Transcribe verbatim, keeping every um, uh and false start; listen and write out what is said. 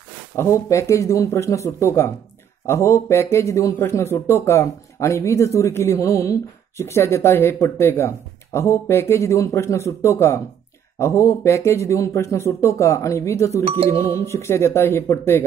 अहो पॅकेज देऊन प्रश्न सुटतो का? अहो पॅकेज देऊन प्रश्न सुटतो का? आणि वीज चोरी केली म्हणून शिक्षा देता हे पटतंय का? अहो पॅकेज देऊन प्रश्न सुटतो का? अहो पॅकेज देऊन प्रश्न सुटतो का? आणि वीज चोरी केली म्हणून शिक्षा देता हे पटतंय का?